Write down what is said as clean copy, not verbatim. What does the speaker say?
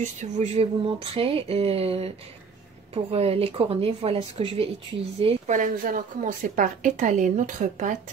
Juste, je vais vous montrer pour les cornets, voilà ce que je vais utiliser. Voilà, nous allons commencer par étaler notre pâte.